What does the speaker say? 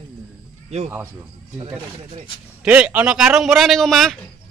Yo. Awas lho. Dik, ana karung ora ning omah?